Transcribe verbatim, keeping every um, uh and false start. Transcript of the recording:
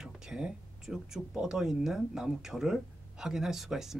이렇게 쭉쭉 뻗어 있는 나무 결을 확인할 수가 있습니다.